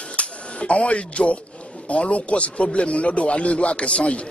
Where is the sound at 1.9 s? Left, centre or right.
Left.